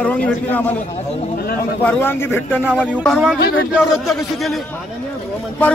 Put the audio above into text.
परवानगी भेटली ना आम्हाला. मग परवानगी भेटताना आम्हाला परवानगी भेटल्यावर रद्द कशी केली?